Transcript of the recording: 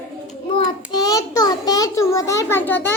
72, 73, 74, 75.